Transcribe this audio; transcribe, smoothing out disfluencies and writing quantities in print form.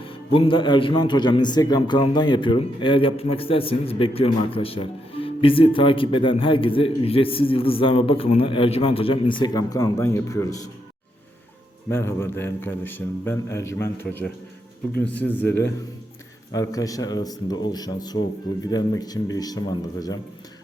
Bunu da Ercüment Hocam Instagram kanalından yapıyorum. Eğer yaptırmak isterseniz bekliyorum arkadaşlar. Bizi takip eden herkese ücretsiz yıldızname bakımını Ercüment Hocam Instagram kanalından yapıyoruz. Merhaba değerli kardeşlerim, ben Ercüment Hoca. Bugün sizlere arkadaşlar arasında oluşan soğukluğu gidermek için bir işlem anlatacağım.